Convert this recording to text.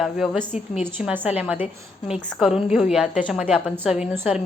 व्यवस्थित मिरची मसाल्यामध्ये मिक्स करून घेऊया. त्याच्यामध्ये आपण चवीनुसार.